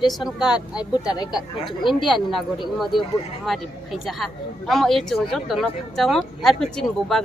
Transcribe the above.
Ration card ai voter I card pho chung India ni nagorik ongmo dei yo vote mari phaijaha. Amo ye chung joto no khakchang ou, arphuh chini bubagra.